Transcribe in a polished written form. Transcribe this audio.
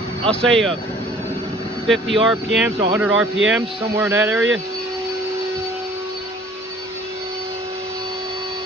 I'll say 50 RPMs to 100 RPMs, somewhere in that area.